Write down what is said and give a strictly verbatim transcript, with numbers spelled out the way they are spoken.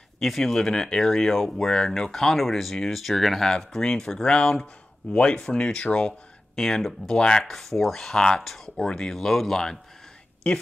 If you live in an area where no conduit is used, you're gonna have green for ground, white for neutral, and black for hot or the load line. If